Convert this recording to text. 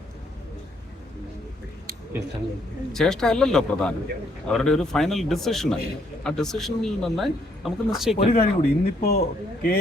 ചേഷ്ട അല്ലല്ലോ പ്രധാനം, അവരുടെ ഒരു ഫൈനൽ ഡിസിഷനായി. ആ ഡിസിഷനിൽ നിന്ന് നമുക്ക് നിശ്ചയിക്കാം. ഒരു കാര്യം കൂടി, ഇന്നിപ്പോ കെ.